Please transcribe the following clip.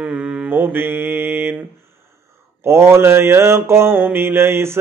مبين. قال يا قوم ليس.